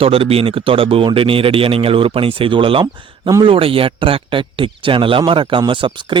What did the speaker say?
தொடர்பு எண்ணுக்கு தொடர்பு கொண்டு நேரடியாக நீங்கள் விற்பனை செய்து கொள்ளலாம். நம்மளுடைய டிராக்டர் டெக் சேனலை மறக்காமல் சப்ஸ்கிரைப்.